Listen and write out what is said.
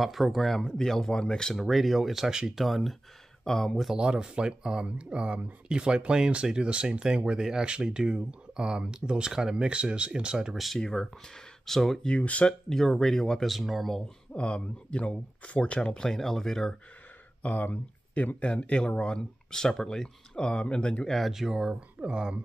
Program the elevon mix in the radio. It's actually done with a lot of flight E-flite planes. They do the same thing where they actually do those kind of mixes inside the receiver. So you set your radio up as a normal, you know, 4-channel plane elevator and aileron separately, and then you add your